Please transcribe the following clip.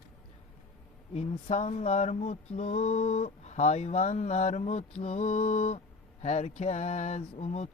İnsanlar mutlu, hayvanlar mutlu, herkes umut.